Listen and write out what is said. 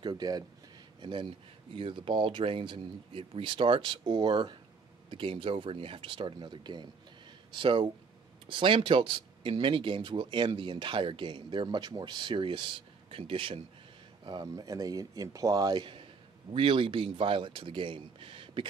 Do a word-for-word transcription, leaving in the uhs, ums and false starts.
Go dead, and then either the ball drains and it restarts, or the game's over and you have to start another game. So slam tilts in many games will end the entire game. They're a much more serious condition, um, and they imply really being violent to the game. Because